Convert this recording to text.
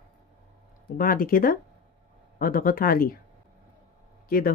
وبعد كده اضغط عليها كده.